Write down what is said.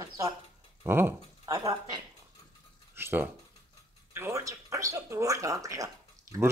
A? Šta?